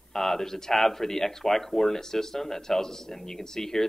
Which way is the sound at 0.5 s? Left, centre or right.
Centre.